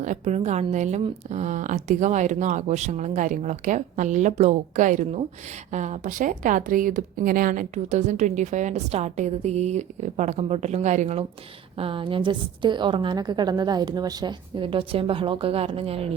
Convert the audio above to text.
എപ്പോഴും കാണുന്നതിലും അധികമായിരുന്നു ആഘോഷങ്ങളും കാര്യങ്ങളൊക്കെ. നല്ല ബ്ലോക്കായിരുന്നു. പക്ഷേ രാത്രി ഇത് ഇങ്ങനെയാണ് 2025 എന്റെ സ്റ്റാർട്ട് ചെയ്തത്. ഈ പടക്കം പൊട്ടലും കാര്യങ്ങളും. ഞാൻ ജസ്റ്റ് ഉറങ്ങാനൊക്കെ കിടന്നതായിരുന്നു. പക്ഷേ ഇതിന്റെ ഒച്ചയും ബഹളമൊക്കെ കാരണം ഞാൻ.